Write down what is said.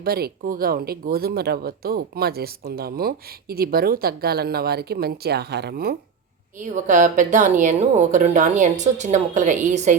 Fibre ఎక్కువగా ఉండి గోధుమ రవ్వతో ఉప్మా చేసుకుందాము. ఇది బరువు తగ్గాలన్న వారికి మంచి ఆహారము. ఈ ఒక పెద్ద ఆనియన్, ఒక 2 ఆనియన్స్ చిన్న ముక్కలుగా ఈ సైజు.